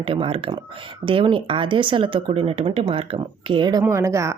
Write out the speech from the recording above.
మార్గము, దేవుని ఆదేశాలతో కూడినటువంటి మార్గము. కేడము అనగా